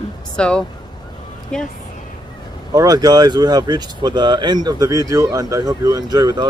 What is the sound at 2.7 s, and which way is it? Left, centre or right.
Speech, centre.